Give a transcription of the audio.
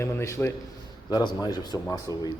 Не йшли. Зараз майже все масово йде.